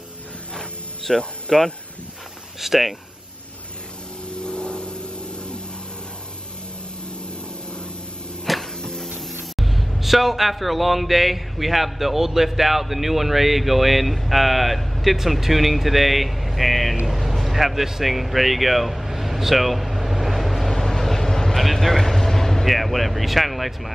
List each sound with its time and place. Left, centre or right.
1.1 s speech: centre
2.6 s speech: centre
4.4 s vehicle: left
8.5 s a sound: centre
8.8 s a sound: centre
9.6 s speech: centre
17.0 s vehicle: centre